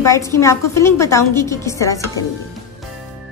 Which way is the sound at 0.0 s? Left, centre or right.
Centre.